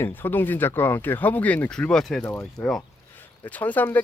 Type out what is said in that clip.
서동진 작가와 함께 화북에 있는 귤밭에 나와 있어요. 1300.